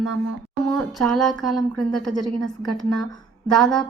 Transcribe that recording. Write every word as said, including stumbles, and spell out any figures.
చాలా కాలం క్రిందట జరిగిన ఘటన. దాదాపు.